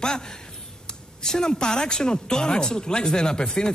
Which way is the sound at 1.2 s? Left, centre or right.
Centre.